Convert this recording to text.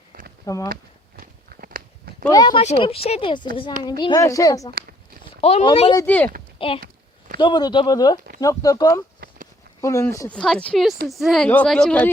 Tamam. Veya başka bir şey de yazarız yani bilmiyorum Ha, şey. fazla. Ormana Orman hediye. Eh. www.com bunun sitesi. Saçmıyorsun sen. Yok yok. Saçmalıyorsun.